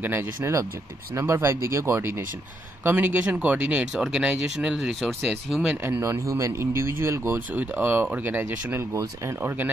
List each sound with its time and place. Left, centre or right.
0.0 s speech: right
1.1 s speech: right
2.8 s speech: right; by 5.8 s centre
5.8 s speech: right
7.5 s speech: right